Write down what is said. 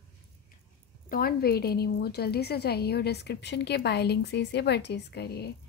Don't wait any more, जल्दी से जाइए और डिस्क्रिप्शन के बाय लिंक से इसे परचेज़ करिए।